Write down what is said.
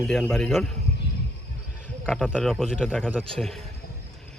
Indian বাড়িঘর। কাঁটাতারের অপোজিটে দেখা যাচ্ছে।